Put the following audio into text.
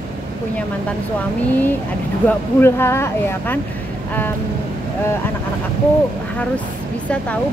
Punya mantan suami ada dua pula ya kan. Anak-anak aku harus bisa tahu.